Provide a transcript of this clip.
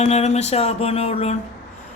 Kanallarımıza abone olun.